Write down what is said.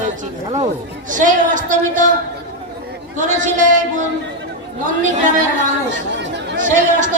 হয়েছিল। সেই অষ্টমী তো করেছিল এই নন্দীগ্রামের মানুষ। সেই অষ্টমী।